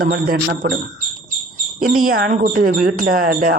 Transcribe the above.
നമ്മൾ ദണ്ണപ്പെടും. ഇന്ന് ഈ ആൺകുട്ടി വീട്ടിലെ.